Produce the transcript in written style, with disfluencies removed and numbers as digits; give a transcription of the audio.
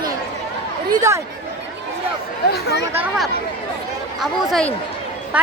Hridoy. Mohammad Arafat. Abu Hussain.